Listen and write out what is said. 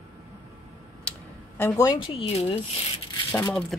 I'm going to use some of the